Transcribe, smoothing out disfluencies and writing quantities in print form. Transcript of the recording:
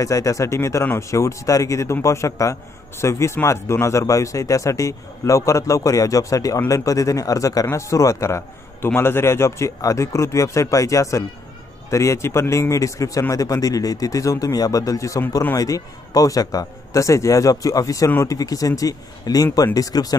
आहे. त्यासाठी मित्रांनो, शेवटची तारीख इथे तुम्ही पाहू शकता, 26 मार्च 2022 आहे. त्यासाठी लवकरात लवकर या जॉबसाठी ऑनलाईन पद्धतीने अर्ज करण्यास सुरुवात करा. तुम्हाला जर या जॉबची अधिकृत वेबसाईट पाहिजे असेल तर याची पण लिंक मी डिस्क्रिप्शनमध्ये पण दिलेली आहे. तिथे जाऊन तुम्ही याबद्दलची संपूर्ण माहिती पाहू शकता. तसेच या जॉबची ऑफिशियल नोटिफिकेशनची लिंक पण डिस्क्रिप्शन.